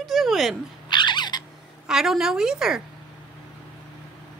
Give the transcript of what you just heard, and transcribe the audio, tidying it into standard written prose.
Doing? I don't know either.